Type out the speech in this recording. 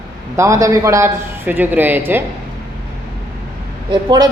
দামাদামি করার সুযোগ রয়েছে। এরপরে।